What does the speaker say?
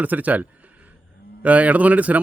മത്സരിച്ചാൽ ഇടതുമുന്നണി സ്ഥിരം.